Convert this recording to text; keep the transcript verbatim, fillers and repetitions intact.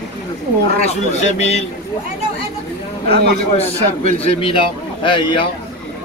والرجل الجميل والشابة الجميلة ها هي.